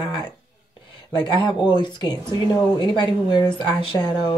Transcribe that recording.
Not like I have oily skin. So, you know, anybody who wears eyeshadow